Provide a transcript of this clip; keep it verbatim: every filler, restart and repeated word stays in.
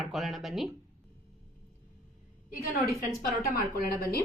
ಮಾಡ್ಕೊಳ್ಳೋಣ ಬನ್ನಿ. ಈಗ ನೋಡಿ ಫ್ರೆಂಡ್ಸ್, ಪರೋಟ ಮಾಡ್ಕೊಳ್ಳೋಣ ಬನ್ನಿ.